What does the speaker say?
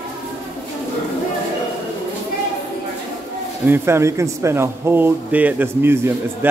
I mean, family, you can spend a whole day at this museum. It's that